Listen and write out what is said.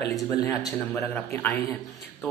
Eligible हैं, अच्छे number अगर आपके आए हैं तो।